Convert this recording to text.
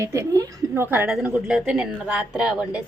అయితే ఒక అరడజన గుడ్లు అయితే నిన్న రాత్రి వండేసి.